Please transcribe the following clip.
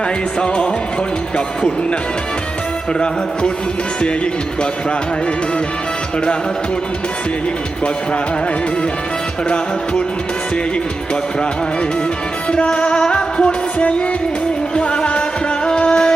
สองคนกับคุณนะ รักคุณเสียยิ่งกว่าใคร รักคุณเสียยิ่งกว่าใคร รักคุณเสียยิ่งกว่าใคร รักคุณเสียยิ่งกว่าใคร